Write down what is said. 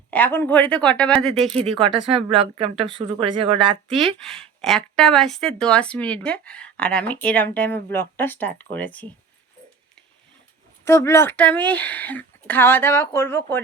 এখন ঘড়িতে কটা বাজে দেখিয়ে দিই, কটার সময় ব্লগটা শুরু করেছি। এখন রাত্রির 1টা বাজতে 10 মিনিট, আর আমি এরম টাইমে ব্লগটা স্টার্ট করেছি। তো ব্লগটা আমি খাওয়া দাওয়া করবো, করে।